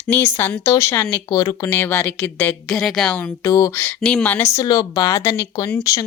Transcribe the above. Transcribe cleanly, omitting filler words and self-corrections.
నీ సంతోషాన్ని కోరుకునే వారికి దగ్గరగా ఉంటూ నీ మనసులో బాధని కొంచెం.